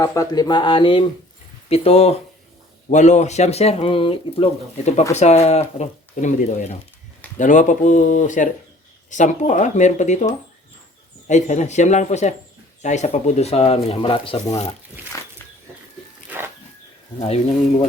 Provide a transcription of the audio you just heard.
4, 5, 6, 7, 8, 9, sir, ang itlog. Ito pa po sa, ano, kunin mo dito, ayan o. Dalawa pa po, sir. 10, ah, meron pa dito, ah. Ay, ano, 9 lang po, sir. Sa isa pa po doon sa, ano niya, malapit sa bunganga. Ayaw niyang luwan.